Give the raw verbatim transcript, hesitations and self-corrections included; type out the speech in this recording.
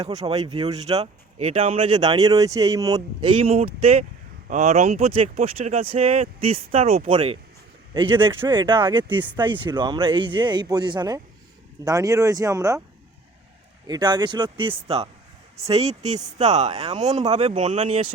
দেখো সবাই ভিউজটা। এটা আমরা যে দাঁড়িয়ে রয়েছি এই এই মুহূর্তে রংপো চেকপোস্টের কাছে তিস্তার ওপরে। এই যে দেখছো, এটা আগে তিস্তাই ছিল। আমরা এই যে এই পজিশানে দাঁড়িয়ে রয়েছি আমরা, এটা আগে ছিল তিস্তা। সেই তিস্তা এমনভাবে বন্যা নিয়ে এসে।